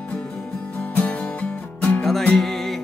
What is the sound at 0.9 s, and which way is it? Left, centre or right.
Music, left.